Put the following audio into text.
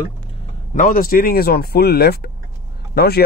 Now the steering is on full left. Now she